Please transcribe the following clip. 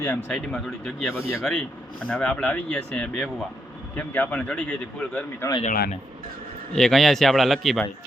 આમ સાઈડમાં થોડી જગ્યા બગ્યા કરી અને હવે આપણે આવી ગયા છે બેહવા, કેમ કે આપણને ચડી ગઈ હતી ફૂલ ગરમી ત્રણેય જણાને. એક અહીંયા છે આપણા લકીભાઈ.